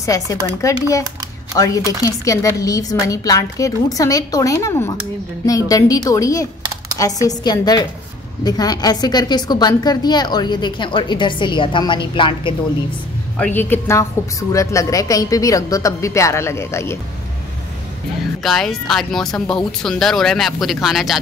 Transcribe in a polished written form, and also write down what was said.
ऐसे बंद कर दिया है। और ये देखें इसके अंदर leaves money plant के रूट समेत तोड़े हैं ना मम्मा, नहीं डंडी तोड़ी है, ऐसे इसके अंदर दिखाएं, ऐसे करके इसको बंद कर दिया है। और ये देखें, और इधर से लिया था मनी प्लांट के दो लीव्स, और ये कितना खूबसूरत लग रहा है, कहीं पे भी रख दो तब भी प्यारा लगेगा ये। गाइस आज मौसम बहुत सुंदर हो रहा है, मैं आपको दिखाना चाहती।